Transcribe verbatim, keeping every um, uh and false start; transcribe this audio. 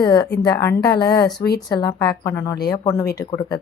இந்த அண்டால ஸ்வீட்ஸ் எல்லாம் பேக் பண்ணணும் இல்லையா, பொண்ணு வீட்டுக்கு கொடுக்கறது.